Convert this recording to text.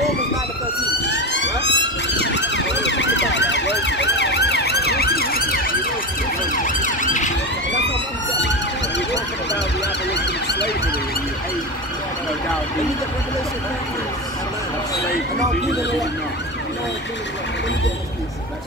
Romans 9 and 13. Right? Romans 9 and 13. You're talking about the abolition of slavery and you hate, no doubt, the Let me get Revelation 13 and 9. Of slavery. Do you or do you not? No, let me get this, please.